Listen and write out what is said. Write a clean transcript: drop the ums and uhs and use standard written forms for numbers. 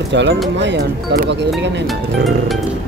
Jalan lumayan, kalau pakai ini kan enak.